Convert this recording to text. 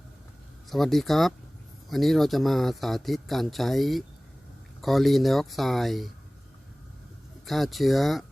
สวัสดีครับ วันนี้เราจะมาสาธิตการใช้ คลอรีนไดออกไซด์ ฆ่าเชื้อ